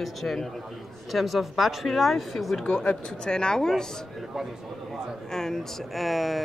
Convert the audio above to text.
Gen. In terms of battery life, it would go up to 10 hours, and